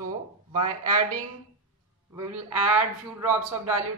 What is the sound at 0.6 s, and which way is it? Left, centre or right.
Speech, right.